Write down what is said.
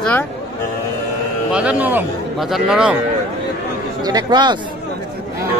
বাজার নরম। বাজার নরম। এটা ক্রস?